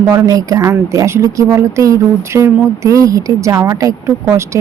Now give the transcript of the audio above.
বড় মেয়েকে আনতে। আসলে কি বলতো, এই রৌদ্রের মধ্যে হেঁটে যাওয়াটা একটু কষ্টের।